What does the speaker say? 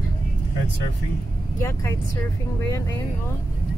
Kite surfing? Yeah, kite surfing ba yan? Ayun, oh.